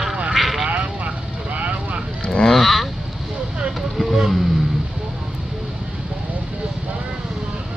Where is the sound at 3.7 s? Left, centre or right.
Centre.